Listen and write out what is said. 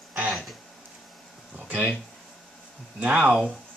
Add. Okay? Now,